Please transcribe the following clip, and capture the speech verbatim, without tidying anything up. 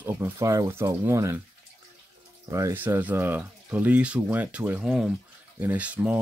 Open fire without warning. Right? It says uh, police who went to a home in a small